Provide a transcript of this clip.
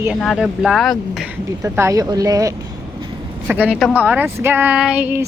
Another vlog. Dito tayo uli sa ganitong oras, guys.